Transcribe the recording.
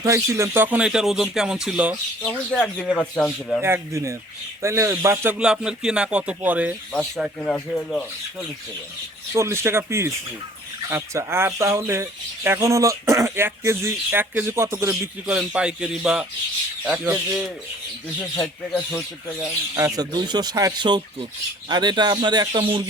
উঠাইছিলেন তখন এটার ওজন কেমন ছিল? তখন তো একদিনে বাচ্চা আনছিলাম। একদিনের। তাইলে বাচ্চাগুলো আপনার কেনা কত পড়ে? বাচ্চা কেনা আছে হলো 40 টাকা। 40 টাকা পিস। আচ্ছা, আর তাহলে এখন হলো এক কেজি কত করে বিক্রি করেন পাইকারি বা? এক কেজি 260 টাকা, 70 টাকা। আচ্ছা, 260 70। আর এটা আপনার একটা মুরগি।